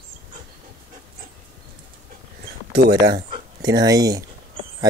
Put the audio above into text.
Tú verás, tienes ahí.